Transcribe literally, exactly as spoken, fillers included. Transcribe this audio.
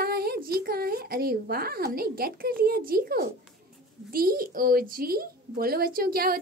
कहाँ है? जी कहाँ है? अरे वाह, हमने गेट कर लिया जी को। डी ओ जी, बोलो बच्चों क्या होता?